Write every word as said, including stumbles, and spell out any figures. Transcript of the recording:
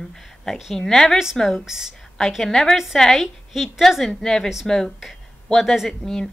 Like he never smokes. I can never say he doesn't never smoke. What does it mean?